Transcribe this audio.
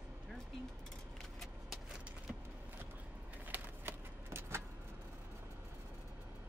Turkey.